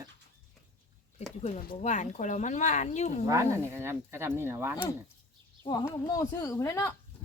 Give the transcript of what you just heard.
เผ็ดอยู่เพิ่นว่าบ่หวานคนเรามันหวานอยู่ หวานอันนี้กระทำนี่นะหวานนี่นะ บอกให้หมกโม่ซื้อพุ่นแหล้วเนาะ